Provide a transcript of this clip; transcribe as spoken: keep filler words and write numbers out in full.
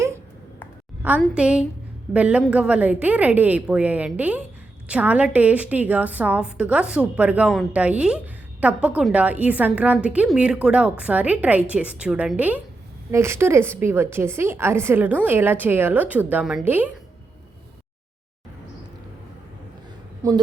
అంతే, బెల్లం గవ్వలు అయితే రెడీ అయిపోయాయండి. చాలా టేస్టీగా, సాఫ్ట్గా, సూపర్గా ఉంటాయి. తప్పకుండా ఈ సంక్రాంతికి మీరు కూడా ఒకసారి ట్రై చేసి చూడండి. నెక్స్ట్ రెసిపీ వచ్చేసి అరిసెలను ఎలా చేయాలో చూద్దామండి. ముందు.